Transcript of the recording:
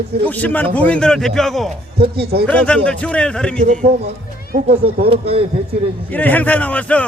60만 국민들을 대표하고 특히 그런 사람들 지원해야 할 사람이지. 스티로폼은 묶어서 도로가에 배출해 주시기 이런 행사에 나와서.